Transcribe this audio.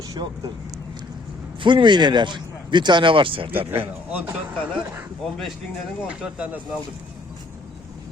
Yoktur. Full mu iğneler? Bir tane var Serdar Bey. 14 tane, 15 linenin 14 tanesini aldık.